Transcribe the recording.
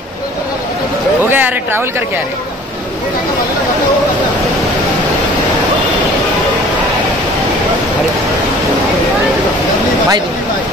हो गया, अरे ट्रैवल करके आ रहे। अरे भाई।